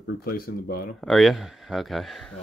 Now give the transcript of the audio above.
Replacing the bottom. Oh yeah? Okay.